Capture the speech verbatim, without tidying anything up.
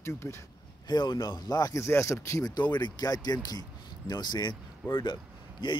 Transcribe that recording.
Stupid. Hell no. Lock his ass up, keep and throw away the goddamn key. You know what I'm saying? Word up. Yeah.